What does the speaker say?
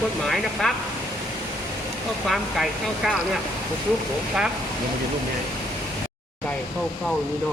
กฎหมายนะครับ เพราะฟาร์มไก่99เนี่ยบุกรุกผมครับ ยังไม่ได้รูปเนี่ย ไก่99นี่เนาะ